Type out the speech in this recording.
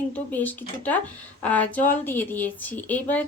কিন্তু বেশ কিছুটা জল দিয়ে দিয়েছি। এইবার।